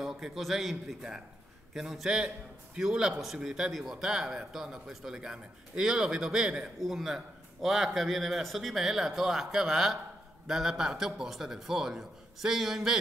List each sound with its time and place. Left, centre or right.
0.0 s a man's voice: centre